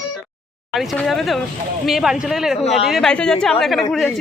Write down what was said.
বাড়ি চলে যাবে তো মেয়ে, বাড়ি চলে গেলে এরকম হয়। দিদি বাড়ি চলে যাচ্ছে, আমরা এখানে ঘুরে যাচ্ছি।